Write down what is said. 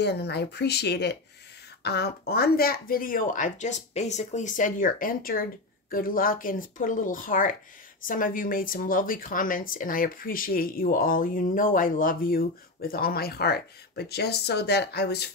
In, and I appreciate it. On that video, I've just basically said you're entered, good luck, and put a little heart. Some of you made some lovely comments, and I appreciate you all. You know I love you with all my heart. But just so that I was